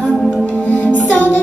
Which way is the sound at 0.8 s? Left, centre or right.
Left.